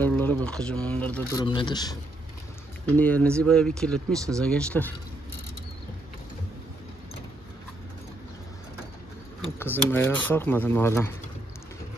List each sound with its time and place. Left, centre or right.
0.0 s speech: centre
9.6 s speech: centre